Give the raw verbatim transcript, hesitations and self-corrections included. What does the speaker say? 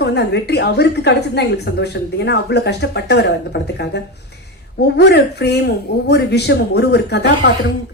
வந்து அந்த வெற்றி அவருக்கு கிடைச்சதுதான் எங்களுக்கு சந்தோஷம் இருந்தது. ஏன்னா அவ்வளோ கஷ்டப்பட்டவர் அவர் அந்த படத்துக்காக. ஒவ்வொரு ஃப்ரேமும் ஒவ்வொரு விஷயமும் ஒரு ஒரு கதாபாத்திரமும்.